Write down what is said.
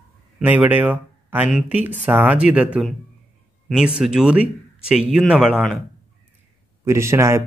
എന്നാൽ ഇവിടെയോ അൻതി സാജിദത്തുൻ, നീ സുജൂദ് ചെയ്യുന്നവളാണ്. പുരുഷനായ.